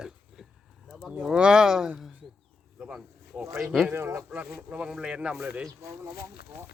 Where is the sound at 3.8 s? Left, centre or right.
Right.